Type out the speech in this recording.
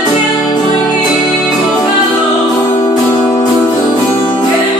Tiempo equivocado.